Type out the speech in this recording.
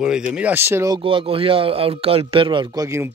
Bueno, dice, mira ese loco ha cogido, ha ahorcado el perro, ahorcó aquí en un